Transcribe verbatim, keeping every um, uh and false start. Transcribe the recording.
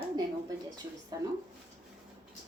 నేను ఓపెన్ చేసి చూపిస్తాను.